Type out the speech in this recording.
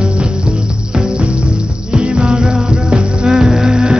Nie mogę.